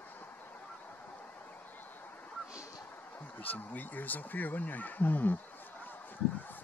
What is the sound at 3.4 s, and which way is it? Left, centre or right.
Speech, left.